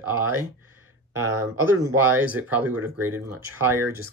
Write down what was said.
eye. Otherwise, it probably would have graded much higher just